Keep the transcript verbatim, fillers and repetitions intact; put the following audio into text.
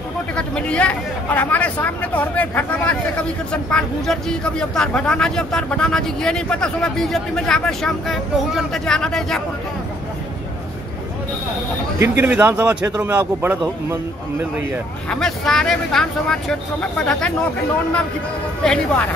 को टिकट मिली है और हमारे सामने तो हर बार फरीदाबाद से कभी कृष्ण पाल गुर्जर जी, कभी अवतार भडाना जी, अवतार भडाना जी ये नहीं पता सुबह बीजेपी में जाकर शाम के बहुजन के जाना है जयपुर के। किन किन विधानसभा क्षेत्रों में आपको बढ़त मिल रही है? हमें सारे विधानसभा क्षेत्रों में बढ़त है, नौ के नौ में पहली बार।